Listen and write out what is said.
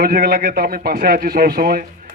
সহযোগিতা লাগে তো আমি পাশে আছি সবসময়।